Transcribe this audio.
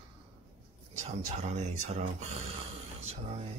참 잘하네, 이 사람. 잘하네.